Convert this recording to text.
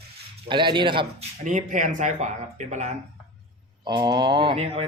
อะไรอันนี้นะครับ อันนี้ pan ซ้ายขวาครับเป็น balance อ๋อ อันนี้เอาไว้